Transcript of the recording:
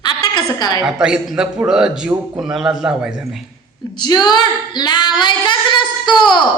आता कसं करायचं? आता इथनं पुढं जीव कुणालाच लावायचा नाही. जीव लावायचाच नसतो.